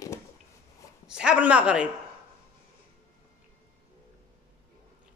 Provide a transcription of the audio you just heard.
صحاب المغرب.